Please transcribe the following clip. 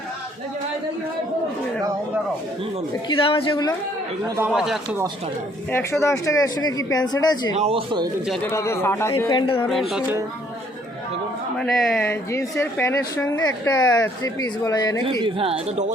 কি দাম আছে এগুলো? এগুলো দাম আছে 110 টাকা। 110 টাকা। এর সঙ্গে কি প্যান্ট সেট আছে? হ্যাঁ, অবশ্যই, এটা জ্যাকেট আছে, শার্ট আছে। এই প্যান্টটা ধরো। প্যান্ট আছে। মানে জিন্সের প্যান্টের সঙ্গে একটা থ্রি পিস বলা যায় নাকি? পিস, হ্যাঁ, এটা ডবল।